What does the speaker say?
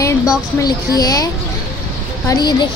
Box में लिखी है। और ये देखिए।